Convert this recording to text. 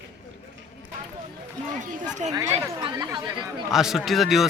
आज सुट्टीचा दिवस.